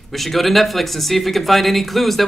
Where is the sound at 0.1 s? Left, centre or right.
Centre.